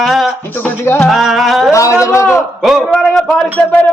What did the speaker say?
ఇంకా కొద్దిగా బాగా జరగకు. పారిస్తే.